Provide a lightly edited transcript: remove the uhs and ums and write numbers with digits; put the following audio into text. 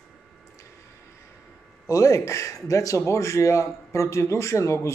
Lek, deco Božja, protiv duševnog.